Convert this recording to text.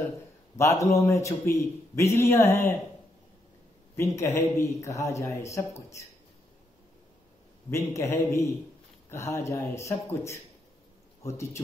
बादलों में छुपी बिजलियां हैं। बिन कहे भी कहा जाए सब कुछ, बिन कहे भी कहा जाए सब कुछ, होती चुप।